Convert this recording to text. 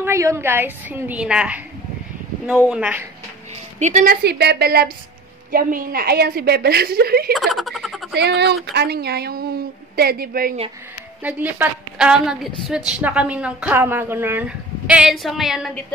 Ngayon guys, hindi na. No na. Dito na si Bebe Labs Jamina. Ayan si Bebe Labs Jamina. So yung ano niya, yung teddy bear niya. Naglipat, nag-switch na kami ng kama, ganun. And so ngayon, nandito